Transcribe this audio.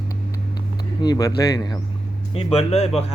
มีเบิดเลยนี่ครับ มีเบิดเลยบ่ครับ